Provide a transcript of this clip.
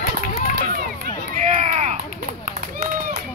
Yeah!